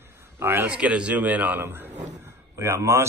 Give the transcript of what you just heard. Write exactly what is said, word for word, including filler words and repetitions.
All right, let's get a zoom in on them. We got Monster.